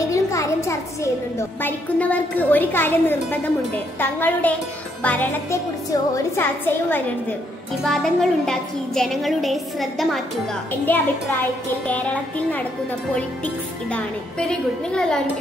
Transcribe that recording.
എന്തെങ്കിലും കാര്യം ചർച്ച ചെയ്യുന്നുണ്ടോ? ഭരിക്കുന്നവർക്ക് ഒരു കാര്യം നിർബന്ധമുണ്ട്, തങ്ങളുടെ ഭരണത്തെക്കുറിച്ച് ഒരു ചർച്ചയും വരരുത്. വിവാദങ്ങൾ ഉണ്ടാക്കി ജനങ്ങളുടെ ശ്രദ്ധ മാറ്റുക. എന്റെ അഭിപ്രായത്തിൽ കേരളത്തിൽ നടക്കുന്ന പൊളിറ്റിക്സ് ഇതാണ്. Very good. നിങ്ങളെല്ലാവരും.